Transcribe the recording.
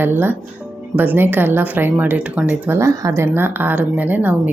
ಎಲ್ಲ ಬದನೆಕಾಯಿ ಎಲ್ಲ ಫ್ರೈ ಮಾಡಿ ಇಟ್ಕೊಂಡಿದ್ವಲ್ಲ, ಅದನ್ನು ಆರಿದ್ಮೇಲೆ ನಾವು.